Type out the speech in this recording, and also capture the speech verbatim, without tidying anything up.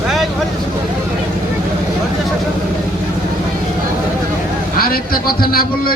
আর একটা কথা না বললে।